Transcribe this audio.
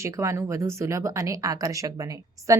શીખવાનું વધુ સુલભ અને આકર્ષક બને.